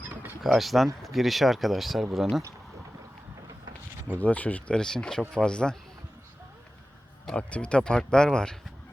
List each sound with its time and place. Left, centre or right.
0.0 s a sound: right
0.4 s speech: centre
4.2 s speech: centre
7.3 s speech: centre